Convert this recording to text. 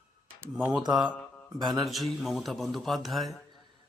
Mamata Banerjee, Mamata Bandyopadhyay.